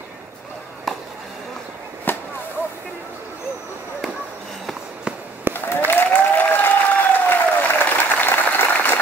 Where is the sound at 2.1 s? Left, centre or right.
Left.